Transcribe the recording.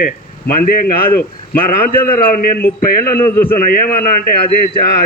మందేం కాదు. మా రామచంద్రరావు నేను 30 ఏళ్ళ నుంచి చూస్తున్నా. ఏమన్నా అంటే అదే.